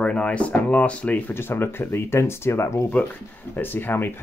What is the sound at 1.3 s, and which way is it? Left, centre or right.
Speech, left.